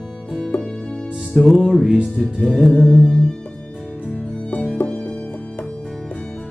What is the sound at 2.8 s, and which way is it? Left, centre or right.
Music, left.